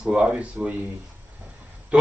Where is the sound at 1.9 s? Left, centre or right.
Centre.